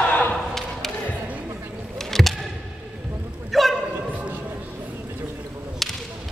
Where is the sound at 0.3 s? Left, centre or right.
Centre.